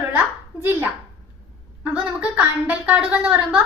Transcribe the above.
ജില്ല. അപ്പൊ നമുക്ക് കണ്ടൽക്കാടുകൾ എന്ന് പറയുമ്പോൾ